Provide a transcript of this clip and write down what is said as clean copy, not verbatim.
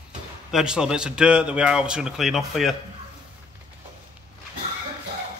They're just little bits of dirt that we are obviously going to clean off for you.